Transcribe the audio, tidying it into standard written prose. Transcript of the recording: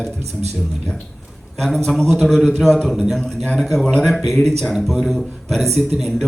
കാര്യത്തിൽ സംശയമൊന്നുമില്ല. കാരണം സമൂഹത്തോട് ഒരു ഉത്തരവാദിത്വമുണ്ട്. ഞാനൊക്കെ വളരെ പേടിച്ചാണ് ഇപ്പോൾ ഒരു പരസ്യത്തിന് എന്റെ.